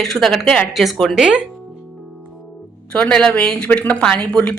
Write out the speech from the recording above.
Taste తగ్గట్టుగా add చేసుకోండి. చూడండి, ఇలా వేయించి పెట్టుకున్న పానీపూరి.